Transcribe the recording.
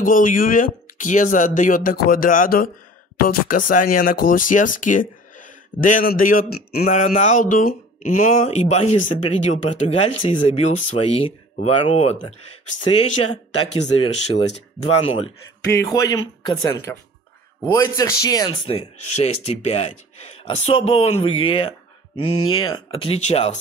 Гол Юве. Кьеза отдает на Куадрадо, тот в касание на Кулусевски. Дэн отдает на Роналду, но Ибаньес опередил португальца и забил свои ворота. Встреча так и завершилась. 2-0. Переходим к оценкам. Войцех Щенсны 6,5. Особо он в игре не отличался.